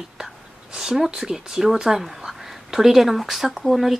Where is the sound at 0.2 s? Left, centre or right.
Centre.